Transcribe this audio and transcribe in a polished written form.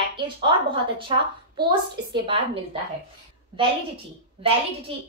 Package और बहुत अच्छा पोस्ट इसके बाद मिलता है। वैलिडिटी।